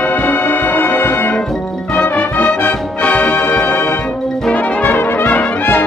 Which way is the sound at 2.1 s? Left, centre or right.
Left.